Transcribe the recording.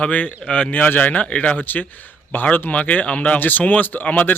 নেওয়া যায় না। এটা হচ্ছে ভারত মাকে আমরা যে সমস্ত আমাদের।